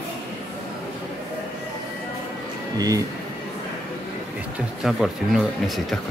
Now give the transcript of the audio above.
Y esto está por si uno necesita.